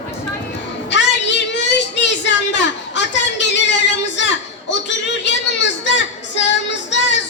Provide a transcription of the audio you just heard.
Her 23 Nisan'da atam gelir aramıza, oturur yanımızda, sağımızda.